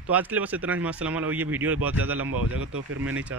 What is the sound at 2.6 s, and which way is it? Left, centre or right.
Speech, right.